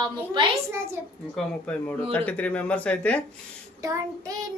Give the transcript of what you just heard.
30. ఇంకో 33, 33 మెంబర్స్ అయితే. 20.